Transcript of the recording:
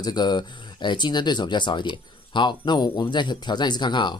这个竞争对手比较少一点。好，那我们再挑战一次看看啊。